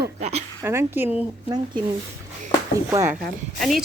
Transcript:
กอะ มานั่งกินนั่งกิน ดีกว่าครับ อันนี้